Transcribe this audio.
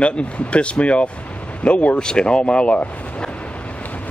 Nothing pissed me off no worse in all my life.